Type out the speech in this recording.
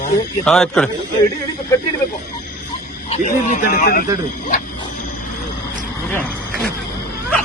ಹಾ, ಎತ್ಕೊಳ್ಳಿ. ಕಟ್ಟಿ ಇಡ್ಬೇಕು. ಇರ್ಲಿ, ಇರ್ಲಿ, ತಡ್ರಿ ತಡ್ರಿ ತಡ್ರಿ.